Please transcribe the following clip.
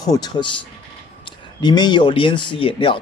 候车室，里面有莲池颜料。